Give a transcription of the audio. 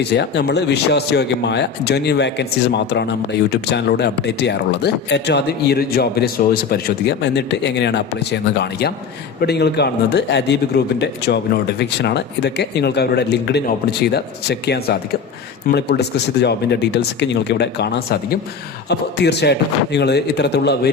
ചെയ്യാം. നമ്മൾ വിശ്വാസയോഗ്യമായ genuine vacancies മാത്രമാണ് നമ്മുടെ യൂട്യൂബ് ചാനലിലൂടെ അപ്ഡേറ്റ് ചെയ്യാറുള്ളത്. ഏറ്റവും ആദ്യം ഈ ഒരു ജോബിന്റെ സോഴ്സ് പരിശോധിക്കാം. എന്നിട്ട് എങ്ങനെയാണ് അപ്ലൈ ചെയ്യുന്നത് കാണിക്കാം. ഇവിടെ നിങ്ങൾ കാണുന്നത് അദീബ് ഗ്രൂപ്പിന്റെ ജോബ് നോട്ടിഫിക്കേഷൻ ആണ്. ഇതൊക്കെ നിങ്ങൾക്ക് അവരുടെ ലിങ്ക്ഡിൻ ഓപ്പൺ ചെയ്താൽ ചെക്ക് ചെയ്യാൻ സാധിക്കും. നമ്മളിപ്പോൾ ഡിസ്കസ് ചെയ്ത ജോബിന്റെ ഡീറ്റെയിൽസ് ഒക്കെ നിങ്ങൾക്ക് ഇവിടെ കാണാൻ സാധിക്കും. അപ്പോൾ തീർച്ചയായിട്ടും നിങ്ങൾ ഇത്തരത്തിലുള്ള